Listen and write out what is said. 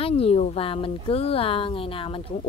Nhiều và mình cứ ngày nào mình cũng.